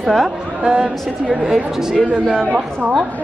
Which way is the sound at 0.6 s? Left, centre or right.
Right.